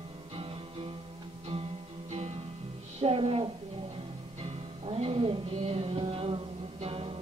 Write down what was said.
Shut up, yeah. I hate you.